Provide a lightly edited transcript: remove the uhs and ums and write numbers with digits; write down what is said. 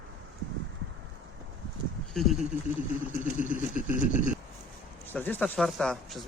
44. Przez